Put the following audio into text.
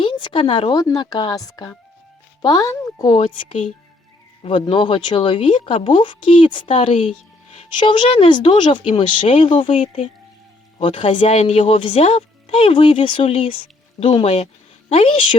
Українська народна казка. Пан Коцький. В одного чоловіка був кіт старий, що вже не здужав і мишей ловити. От хазяїн його взяв та й вивіз у ліс. Думає, навіщо